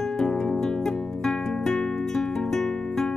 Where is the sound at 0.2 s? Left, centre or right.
Centre.